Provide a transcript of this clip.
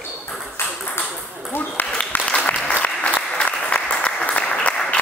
Gut.